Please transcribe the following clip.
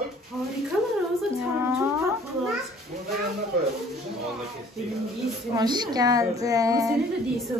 Harikalar Roza, çok tatlılar. Bunu da yanına koyalım. Benim giysim. Hoş geldin. Senin de değilsin.